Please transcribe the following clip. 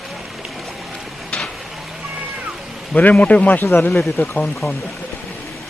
भले मोठे मासे झालेले आहेत तिथं खाऊन खाऊन.